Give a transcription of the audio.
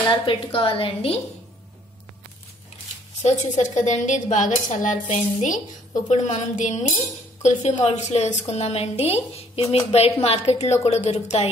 చల్లారి పెట్టుకోవాలండి. సో చూసారు కదండి, ఇది బాగా చల్లారిపోయింది. ఇప్పుడు మనం దీన్ని కుల్ఫీ మౌల్డ్స్లో వేసుకుందామండి. ఇవి మీకు బయట మార్కెట్లో కూడా దొరుకుతాయి.